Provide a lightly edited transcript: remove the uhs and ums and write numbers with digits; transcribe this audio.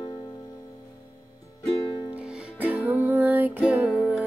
Come like a